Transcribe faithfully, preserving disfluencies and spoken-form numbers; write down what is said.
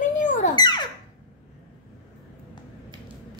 नहीं हो रहा।